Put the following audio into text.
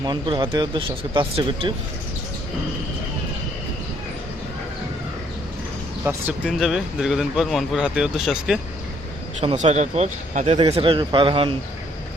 মনপুর হাতিয়ার উদ্দেশ্যে আজকে তাসরিফের ট্রিপ। তাসরিফ 3 যাবে দীর্ঘদিন পর মনপুর হাতিয়ার উদ্দেশ্যে আজকে সন্ধ্যা 6টার পর হাতিয়া থেকে সেটা আসবে ফারহান।